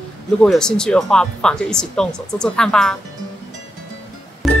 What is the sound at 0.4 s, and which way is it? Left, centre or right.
Speech, centre.